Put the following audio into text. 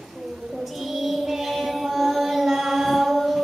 Cu tine mă laud.